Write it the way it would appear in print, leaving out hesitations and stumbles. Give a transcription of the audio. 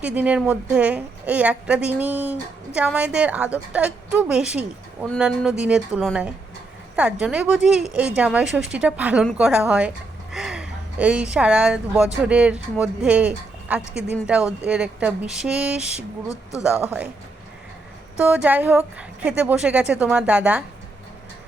দিনের মধ্যে এই একটা দিনই জামাইদের আদরটা একটু বেশি অন্যান্য দিনের তুলনায়, তার জন্যই বুঝি এই জামাই ষষ্ঠীটা পালন করা হয়। এই সারা বছরের মধ্যে আজকে দিনটা ওদের একটা বিশেষ গুরুত্ব দেওয়া হয়। তো যাই হোক, খেতে বসে গেছে তোমার দাদা।